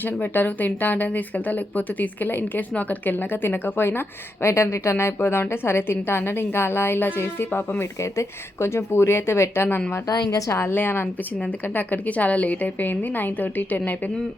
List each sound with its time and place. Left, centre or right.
0.0 s a woman's voice: left
7.8 s a woman's voice: left